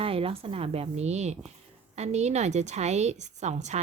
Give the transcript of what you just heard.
ลักษณะแบบนี้ อันนี้หน่อยจะใช้2ชั้น